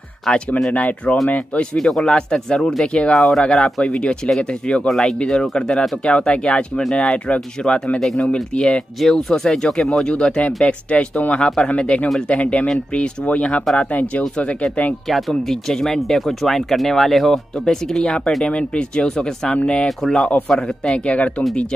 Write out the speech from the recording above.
आज के Monday night raw में। तो इस वीडियो को लास्ट तक जरूर देखिएगा और अगर आपको ये वीडियो अच्छी लगे तो इस वीडियो को लाइक भी जरूर कर देना। तो क्या होता है कि आज की Monday night raw की शुरुआत हमें देखने को मिलती है जे ऊसो से, जो कि मौजूद होते हैं बैक स्टेज। तो वहाँ पर हमें देखने को मिलते हैं डेमियन प्रीस्ट। वो यहाँ पर आते हैं, जे ऊसो से कहते हैं क्या तुम दी जजमेंट डे को ज्वाइन करने वाले हो। तो बेसिकली यहाँ पर डेमियन प्रीस्ट जे ऊसो के सामने खुला ऑफर रखते हैं कि अगर तुम दी